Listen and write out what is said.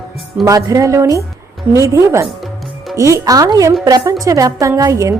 మధురలోని నిధివన్. ఈ ఆలయం ప్రపంచవ్యాప్తంగా